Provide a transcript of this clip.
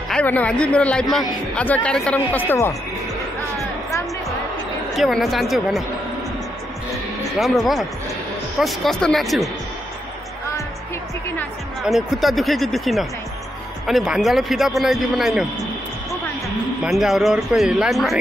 High भन्न भान्जी, मेरो लाइफमा आज कार्यक्रम कस्तो भयो? के भन्न चाहन्छु भन। राम्रो भयो? कस्तो नाच्यौ? अनि खुट्टा दुख्यो कि दुखिन? अनि भान्जालाई फिदा बनायो कि बनाइन? भान्जाहरू अरू कोही लाइनमा।